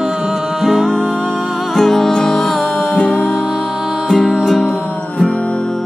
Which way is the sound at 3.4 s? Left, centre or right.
Centre.